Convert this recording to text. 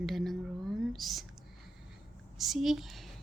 Ganda ng rooms. See?